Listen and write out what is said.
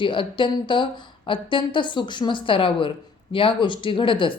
अत्यंत अत्यंत सूक्ष्म स्तरावर या गोष्टी घडत असतात.